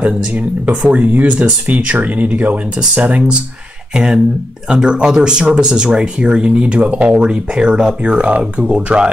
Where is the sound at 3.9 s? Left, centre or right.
Centre.